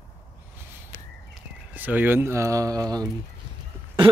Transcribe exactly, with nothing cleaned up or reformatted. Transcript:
So yun, um,